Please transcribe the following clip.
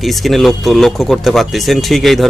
স্ক্রিনে লক্ষ্য করতে পারতেছেন, ঠিক এই ধরনের।